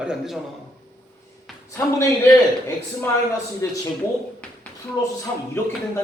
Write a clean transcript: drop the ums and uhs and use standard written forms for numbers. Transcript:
말이 안 되잖아. 3분의 1에 x-1의 제곱 플러스 3 이렇게 된다.